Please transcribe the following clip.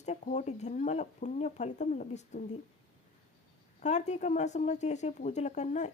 కోటి జన్మల పుణ్య ఫలితం లభిస్తుంది. కార్తీక మాసంలో చేసే పూజల కన్నా